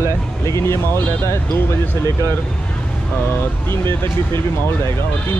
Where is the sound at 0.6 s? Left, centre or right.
Left.